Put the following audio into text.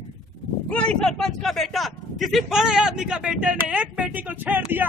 कोई सरपंच का बेटा, किसी बड़े आदमी का बेटे ने एक बेटी को छेड़ दिया।